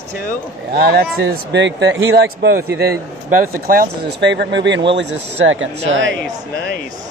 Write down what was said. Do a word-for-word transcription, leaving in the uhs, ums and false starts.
Too? Yeah, that's his big thing. He likes both. He, they, both the Clowns is his favorite movie and Willie's his second. So. Nice, nice.